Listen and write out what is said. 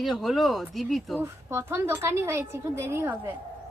হলো দিবি তো। প্রথম দোকানই হয়েছে, একটু দেরি হবে।